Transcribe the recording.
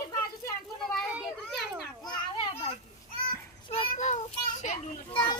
બાજુથી આંખોનો વાયર દેતું છે, નાખવા આવે આ બાજુ.